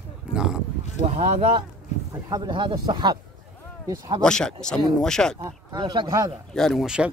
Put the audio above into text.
نعم. وهذا الحبل هذا السحاب يسحب. وشق، يسمونه وشق. وشق هذا. يعني وشق.